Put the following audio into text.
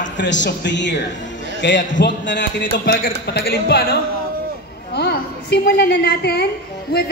Actress of the Year. Kaya huwag na natin itong patagalin pa, no? Oh, simulan na natin with